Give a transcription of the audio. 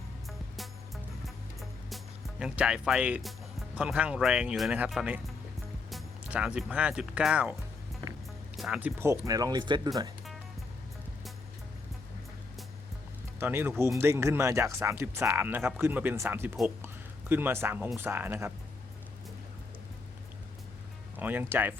ยังจ่ายไฟ ค่อนข้างแรงอยู่เลยนะครับ ตอนนี้ 35.9 36เนี่ยลอง refresh ดูหน่อย ตอนนี้อุณหภูมิเด้งขึ้นมาจาก 33 นะครับ ขึ้นมาเป็น 36 ขึ้นมา 3 องศานะครับ อ๋อ ยังจ่าย